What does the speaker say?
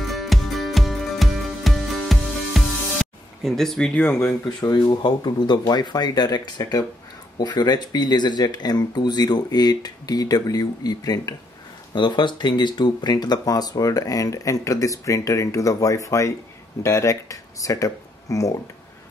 In this video, I'm going to show you how to do the Wi-Fi direct setup of your HP LaserJet M208dw ePrinter. Now the first thing is to print the password and enter this printer into the Wi-Fi direct setup mode.